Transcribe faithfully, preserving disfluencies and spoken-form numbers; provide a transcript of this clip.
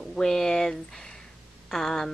With um,